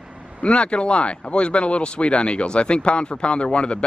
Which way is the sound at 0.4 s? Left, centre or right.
Left.